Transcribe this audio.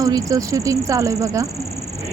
नवरीचं shooting चालू आहे बघा.